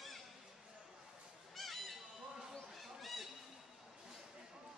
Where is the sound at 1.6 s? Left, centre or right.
Centre.